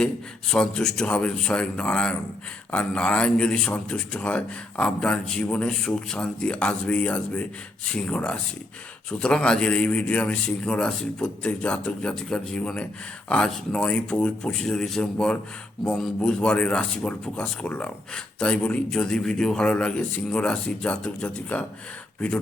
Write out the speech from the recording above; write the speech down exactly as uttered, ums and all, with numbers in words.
সন্তুষ্ট হবেন স্বয়ং নারায়ণ। আর নারায়ণ যদি সন্তুষ্ট হয়, আপনার জীবনে সুখ শান্তি আসবেই আসবে সিংহ রাশি। সুতরাং আজকের এই ভিডিও আমি সিংহ রাশির প্রত্যেক জাতক জাতিকার জীবনে আজ নয়ই পৌষ পঁচিশে ডিসেম্বর এবং বুধবারের রাশিফল প্রকাশ করলাম। তাই বলি, যদি ভিডিও ভালো লাগে সিংহ রাশির জাতক জাতিকা ভিডিও।